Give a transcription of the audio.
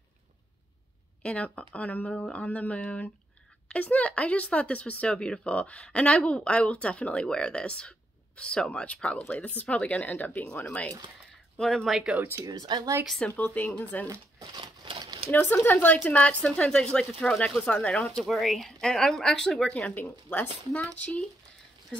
On a moon, on the moon. Isn't it? I just thought this was so beautiful, and I will definitely wear this so much probably. This is probably going to end up being one of my go-tos. I like simple things, and you know, sometimes I like to match, sometimes I just like to throw a necklace on that I don't have to worry. And I'm actually working on being less matchy, because